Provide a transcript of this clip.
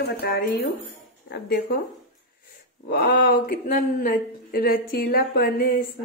बता रही हूँ। अब देखो, वाह कितना लचीलापन है इसमें।